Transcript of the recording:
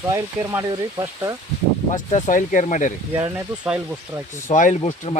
Soil care ಮಾಡೀವ್ರಿ first. First soil care ಮಾಡ್ಯಾರಿ. ಎರಡನೇದು soil booster ಹಾಕಿವ್ರಿ. Soil booster.